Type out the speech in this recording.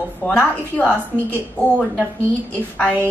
For. Now if you ask me, oh Navneet, if I